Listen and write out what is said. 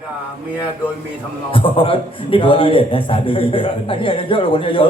ด่าเมียโดยมีทำนอง นี่ผัวดีเด่นนะสามีดีเด่น อันนี้เยอะเลยคนนี้เยอะ